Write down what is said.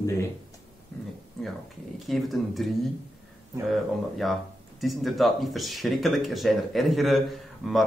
Nee. Nee. Ja, oké. Ik geef het een 3. Ja. Omdat, ja, het is inderdaad niet verschrikkelijk. Er zijn er ergere. Maar